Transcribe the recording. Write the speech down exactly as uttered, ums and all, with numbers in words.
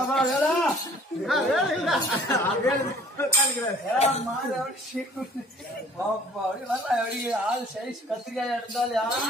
ஆள் சைஸ் கத்திரிக்காயா இருந்தாலும்.